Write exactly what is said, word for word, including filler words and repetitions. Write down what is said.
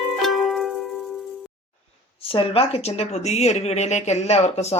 സെൽവ കിച്ചന്റെ പുതിയൊരു വീഡിയോയിലേക്ക് എല്ലാവർക്കും.